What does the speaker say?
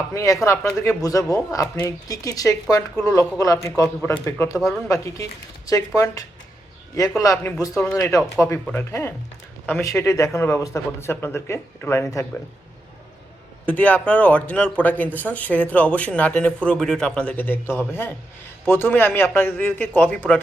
আমি এখন আপনাদেরকে বোঝাবো আপনি কি কি চেক পয়েন্টগুলো লক্ষ্য করলে আপনি কপি প্রোডাক্ট বের করতে পারবেন, বা কী কী চেক পয়েন্ট ইয়ে করলে আপনি বুঝতে পারবেন যে এটা কপি প্রোডাক্ট। হ্যাঁ, আমি সেটাই দেখানোর ব্যবস্থা করতেছি আপনাদেরকে, একটু লাইনে থাকবেন। যদি আপনারা অরিজিনাল প্রোডাক্ট কিনতে চান সেক্ষেত্রে অবশ্যই না টেনে পুরো ভিডিওটা আপনাদেরকে দেখতে হবে। হ্যাঁ, প্রথমে আমি আপনাদেরকে কপি প্রোডাক্ট।